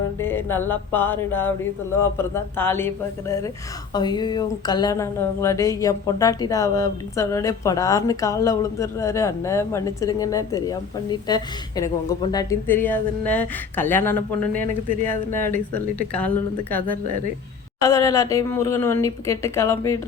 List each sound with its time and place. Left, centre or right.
0.2 s speech: centre
14.7 s speech: right
15.3 s speech: centre
15.5 s speech: right
16.1 s speech: centre